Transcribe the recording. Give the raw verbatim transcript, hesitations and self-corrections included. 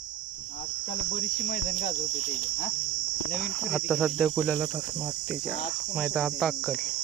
आजकाल बरीचशी मैदान गाजवते ते हा नवीन खरेदी. आता सध्या गुलालात असणार तेजा मैदानात दाखल.